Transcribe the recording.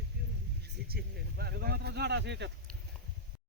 मात्र झाड असं याच्यात.